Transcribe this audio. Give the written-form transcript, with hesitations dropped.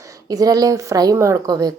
ಇದರಲ್ಲೇ ಫ್ರೈ ಮಾಡ್ಕೋಬೇಕು.